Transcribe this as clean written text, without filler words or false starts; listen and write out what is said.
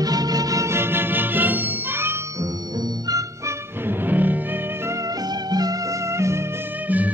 (no speech)